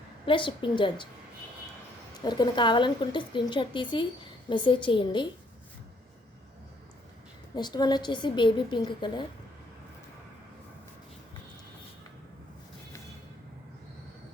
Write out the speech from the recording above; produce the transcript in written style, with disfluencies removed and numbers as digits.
Plus shipping charge. ఎవరికైనా కావాలనుకుంటే screen shot తీసి మెసేజ్ చేయండి. నెక్స్ట్ వన్ వచ్చేసి baby pink colour.